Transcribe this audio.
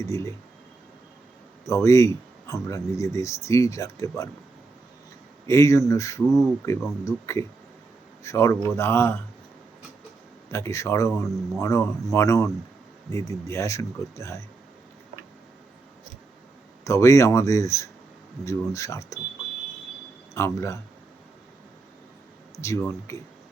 দিলে তবেই আমরা নিজেদের স্থির রাখতে পারব। এই জন্য সুখ এবং দুঃখে সর্বদা তাকে স্মরণ, মনন, নিদিধ্যাসন করতে হয়, তবেই আমাদের জীবন সার্থক। আমরা জীবনকে।